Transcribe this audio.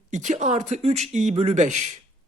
2 artı 3i bölü 5.